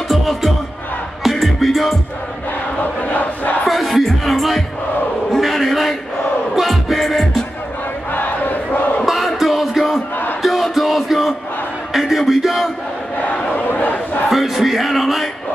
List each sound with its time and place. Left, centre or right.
0.1 s music: centre
2.8 s crowd: left
3.6 s music: centre
5.3 s a sound: centre
6.5 s music: centre
8.1 s battle cry: left
9.0 s music: centre
11.9 s crowd: centre
13.2 s battle cry: left
14.3 s a sound: centre